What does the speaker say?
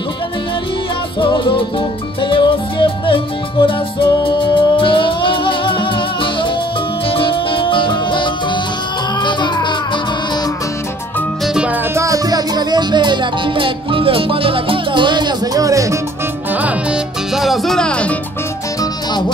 Nunca dejaría, solo tú, te llevo siempre en mi corazón. Para todas las chicas aquí caliente, la chica del Club de Fan de la Quinta Bohemia, señores. Ajá, sabrosura.